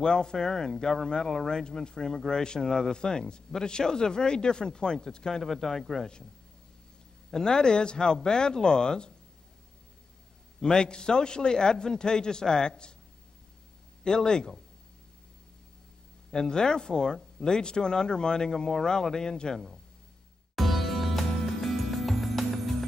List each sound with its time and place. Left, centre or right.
0.0 s speech: centre
7.2 s a man's voice: centre
10.6 s a man's voice: centre
14.0 s speech: centre
16.3 s speech: centre
20.5 s music: centre